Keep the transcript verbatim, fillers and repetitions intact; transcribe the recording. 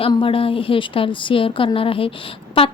आंबाडा hairstyle share करणार आहे. पात.